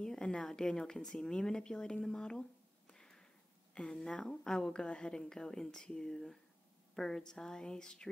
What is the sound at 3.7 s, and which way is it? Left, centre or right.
Speech, centre.